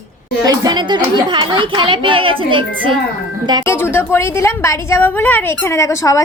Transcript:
এখানে তো রুহি ভালোই খেলা পেয়ে গেছে দেখছি। দেখে জুতো পরিয়ে দিলাম বাড়ি যাবো বলে। আর এখানে দেখো সবার।